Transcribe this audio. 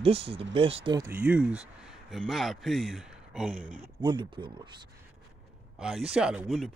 This is the best stuff to use, in my opinion, on window pillars. You see how the window